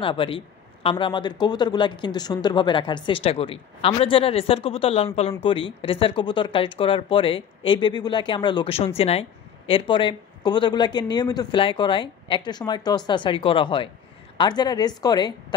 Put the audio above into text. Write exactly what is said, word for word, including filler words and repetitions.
না পারি, আমরা আমাদের কবুতরগুলাকে কিন্তু সুন্দরভাবে রাখার চেষ্টা করি। আমরা যারা রেসার কবুতর লালন পালন করি, রেসার কবুতর কালেক্ট করার পরে এই বেবিগুলাকে আমরা লোকেশন চেনাই, এরপরে কবুতরগুলাকে নিয়মিত ফ্লাই করাই, একটা সময় টস ছাড়াছাড়ি করা হয়। আর যারা রেস করে।